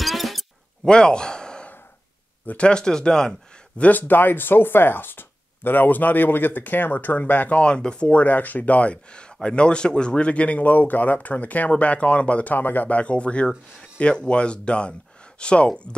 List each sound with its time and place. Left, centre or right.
0.0 s a sound: centre
0.8 s a man's voice: centre
3.9 s speech: left
7.6 s speech: centre
8.1 s speech: left
12.5 s speech: left